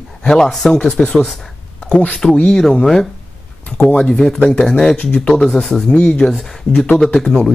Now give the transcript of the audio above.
relação que as pessoas construíram, não é? Com o advento da internet, de todas essas mídias e de toda a tecnologia.